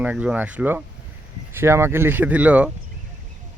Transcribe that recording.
একজন আসলো, সে আমাকে লিখে দিল।